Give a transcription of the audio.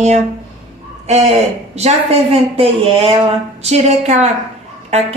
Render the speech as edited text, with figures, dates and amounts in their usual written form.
Já ferventei ela, tirei aquela.